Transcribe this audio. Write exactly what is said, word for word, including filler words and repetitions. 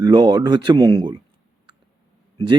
Lord হচ্ছে মঙ্গল। যে।